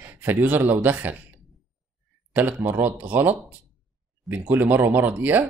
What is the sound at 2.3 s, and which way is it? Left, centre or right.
Speech, right.